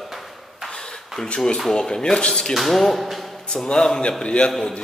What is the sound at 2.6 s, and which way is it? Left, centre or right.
Speech, centre.